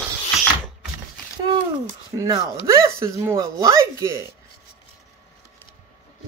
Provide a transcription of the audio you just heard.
Ooh, no, this is more like it.